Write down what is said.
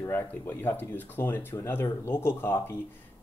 Directly. What you have to do is clone it to another local copy.